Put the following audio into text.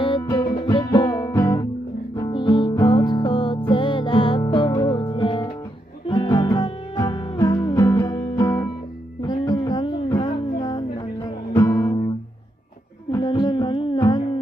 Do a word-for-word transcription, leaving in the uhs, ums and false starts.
Dumny głowę i odchodzę na południe. Na na na na na na na na na na na na na na na na na na.